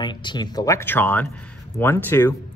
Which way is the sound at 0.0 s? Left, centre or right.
Centre.